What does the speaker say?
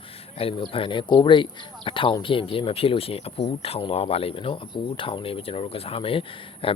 အဲ့လိုမျိုးဖမ်းတယ်ကိုဘရိတ်အထောင်ဖြစ်ဖြစ်မဖြစ်လို့ရှိရင်အပူထောင်သွားပါလိမ့်မယ်နော်အပူထောင်နေပြီကျွန်တော်တို့ကစားမယ်။